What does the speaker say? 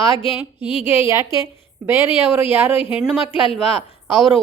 ಹಾಗೆ ಹೀಗೆ ಯಾಕೆ? ಬೇರೆಯವರು ಯಾರು ಹೆಣ್ಣು ಮಕ್ಕಳಲ್ವಾ ಅವರು?